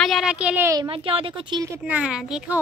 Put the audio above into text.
जा रहा अकेले, मत जाओ, देखो चील कितना है, देखो।